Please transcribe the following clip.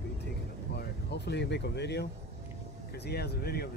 Be taken apart. Hopefully he make a video, because he has a video of